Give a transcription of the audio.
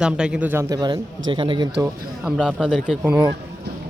দামটাই কিন্তু জানতে পারেন, যেখানে কিন্তু আমরা আপনাদেরকে কোনো।